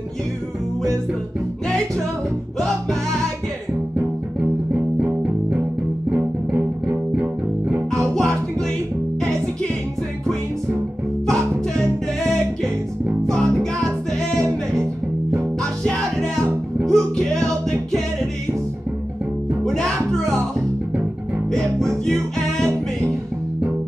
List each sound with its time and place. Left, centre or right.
5.0 s music: centre
8.1 s music: centre
11.2 s music: centre
13.3 s music: centre
15.3 s music: centre
19.6 s music: centre
21.5 s music: centre